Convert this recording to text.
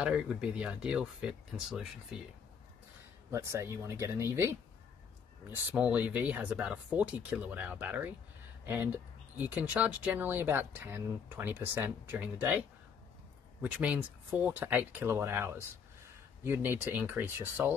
Battery would be the ideal fit and solution for you. Let's say you want to get an EV. Your small EV has about a 40 kilowatt hour battery, and you can charge generally about 10-20% during the day, which means 4 to 8 kilowatt hours. You'd need to increase your solar.